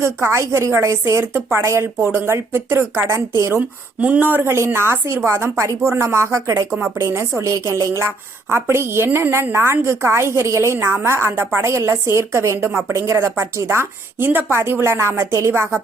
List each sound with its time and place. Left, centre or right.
0.0 s a woman's voice: right
3.6 s speech: right
4.4 s a woman's voice: right
6.7 s a woman's voice: centre
7.0 s a woman's voice: right
12.5 s speech: right
12.9 s a woman's voice: right